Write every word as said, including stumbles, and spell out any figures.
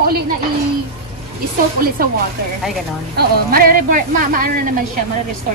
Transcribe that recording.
Uli na i- i-soak ulit sa water. Ay, ganon. Oo, mare-rebor, ma maano na naman siya, mare-restore.